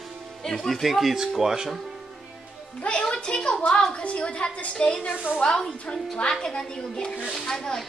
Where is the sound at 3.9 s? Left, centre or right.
Left.